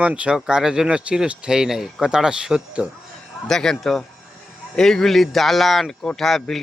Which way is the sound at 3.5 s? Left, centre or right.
Centre.